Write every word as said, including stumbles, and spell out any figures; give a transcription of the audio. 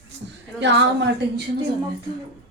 यार, मला टेन्शनच आलं आता.